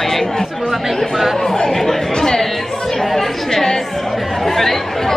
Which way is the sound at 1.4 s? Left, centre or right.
Centre.